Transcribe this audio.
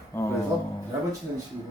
그래서 드라이버 치는 식으로.